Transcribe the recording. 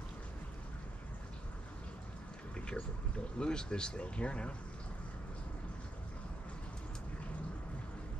Be careful we don't lose this thing here now.